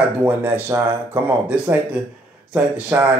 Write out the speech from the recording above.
Not doing that, Shine. Come on. This ain't the Shine.